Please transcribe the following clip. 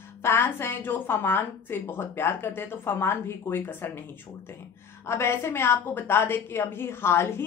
Fans हैं जो फहमान से बहुत प्यार करते हैं, तो फहमान भी कोई कसर नहीं छोड़ते हैं। अब ऐसे में आपको बता दें कि अभी हाल ही